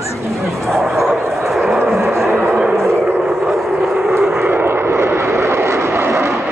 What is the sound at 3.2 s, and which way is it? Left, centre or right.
Vehicle, centre.